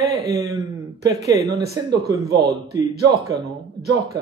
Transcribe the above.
Perché non essendo coinvolti giocano.